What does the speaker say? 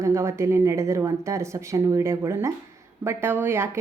ಗಂಗಾವತಿಯಲ್ಲಿ ನಡೆದಿರುವಂಥ reception ವೀಡಿಯೋಗಳನ್ನ. But ಅವು ಯಾಕೆ.